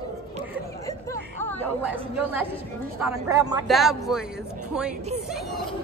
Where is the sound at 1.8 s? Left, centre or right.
Centre.